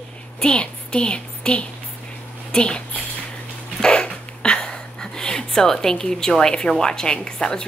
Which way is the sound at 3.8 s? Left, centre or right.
Centre.